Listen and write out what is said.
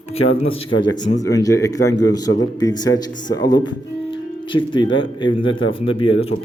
Bu kağıdı nasıl çıkaracaksınız? Önce ekran görüntüsü alıp bilgisayar çıktısı alıp çıktıyla evinizin etrafında bir yere.